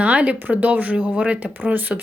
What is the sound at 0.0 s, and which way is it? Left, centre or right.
A woman's voice, right.